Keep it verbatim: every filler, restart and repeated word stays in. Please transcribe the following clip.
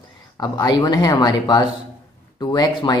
अब I one है हमारे पास two x minus.